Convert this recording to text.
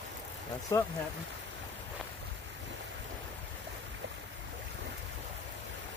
Got something happening.